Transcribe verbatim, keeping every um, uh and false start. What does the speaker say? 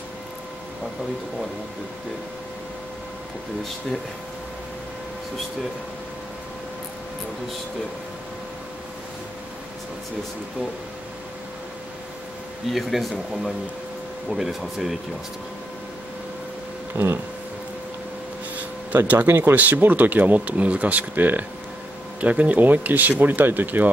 明るいところまで持ってって固定して、そして戻して撮影するとイーエフレンズでもこんなにボケで撮影できますと。うん。ただ逆にこれ絞るときはもっと難しくて、逆に思いっきり絞りたいときは。